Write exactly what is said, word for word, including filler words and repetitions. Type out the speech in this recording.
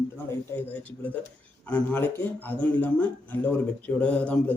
மட்டும் தான் லைட்டாக இதாகிடுச்சு பிரதர். ஆனால் நாளைக்கு அதுவும் இல்லாமல் நல்ல ஒரு வெற்றியோட தான் பிரதர்.